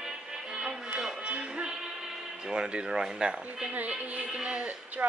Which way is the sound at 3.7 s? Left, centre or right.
Right.